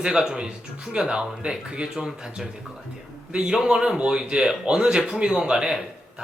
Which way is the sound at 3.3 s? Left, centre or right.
Centre.